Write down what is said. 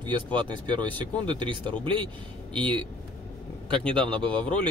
Въезд платный с первой секунды, 300 рублей. И, как недавно было в ролике,